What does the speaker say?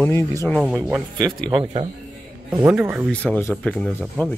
These are normally $150. Holy cow. I wonder why resellers are picking those up. Holy